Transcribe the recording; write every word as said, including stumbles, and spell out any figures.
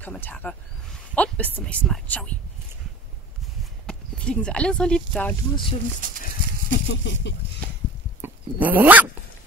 Kommentare. Und bis zum nächsten Mal. Ciao. Jetzt liegen sie alle so lieb da. Du schimpfst.